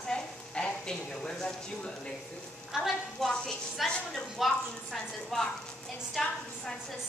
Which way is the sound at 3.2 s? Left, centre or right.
Centre.